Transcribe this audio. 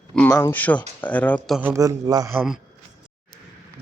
মাংস, এর অর্থ হবে লাহাম।